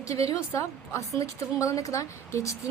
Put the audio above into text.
Veriyorsa aslında kitabın bana ne kadar geçtiğini.